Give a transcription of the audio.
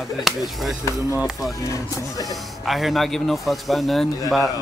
This bitch fresh as a motherfucker, you know what I'm saying? I hear not giving no fucks about nothing, about